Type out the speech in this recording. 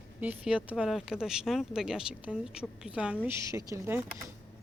Bir fiyatı var arkadaşlar. Bu da gerçekten de çok güzelmiş. Şu şekilde.